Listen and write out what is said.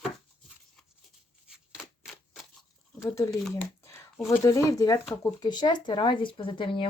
Водолії. У водоліїв дев'ятка кубків: щастя, радість, позитивні.